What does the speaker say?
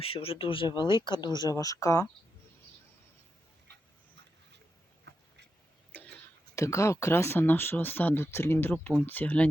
Що вже дуже велика, дуже важка. Така окраса нашого саду, циліндропунція. Глянь.